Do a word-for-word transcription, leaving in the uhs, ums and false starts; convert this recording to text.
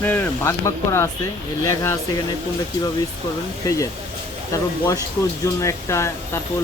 আপনার ভাগ ভাগ করা আছে, লেখা আছে এখানে কোনটা কিভাবে ইউজ করবেন ফেজের। তারপর বয়স্কর জন্য একটা, তারপর।